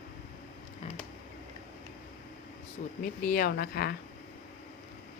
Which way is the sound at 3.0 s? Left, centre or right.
Left.